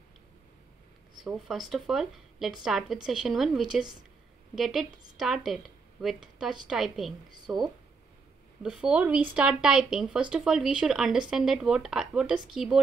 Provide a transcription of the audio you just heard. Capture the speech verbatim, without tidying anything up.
So first of all, let's start with session one, which is get it started with touch typing. So before we start typing, first of all we should understand that what, what is keyboard.